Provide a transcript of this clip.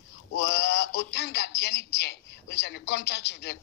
Otanga deɛ ne deɛ nsɛ ne contract with the.